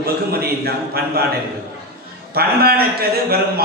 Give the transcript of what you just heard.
வெகுமதியும் தான் பண்பாடு என்பது. பண்பாடற்றது வெறும்.